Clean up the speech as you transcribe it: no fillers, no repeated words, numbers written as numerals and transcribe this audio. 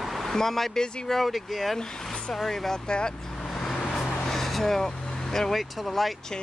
I'm on my busy road again. Sorry about that. So, gotta wait till the light changes.